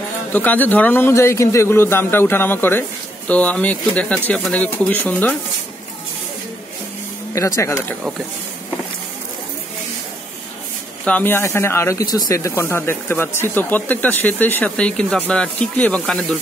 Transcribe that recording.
তো কাজের ধরন অনুযায়ী কিন্তু এগুলো দামটা উঠানামা করে। তো আমি একটু দেখাচ্ছি আপনাদেরকে, খুবই সুন্দর। এটা হচ্ছে 1000 টাকা। ওকে, তো আমি এখানে আরো কিছু সেট কণ্ঠাহার দেখতে পাচ্ছি। তো প্রত্যেকটা সেটের সাথেই কিন্তু আপনারা টিকলি এবং কানের দুল।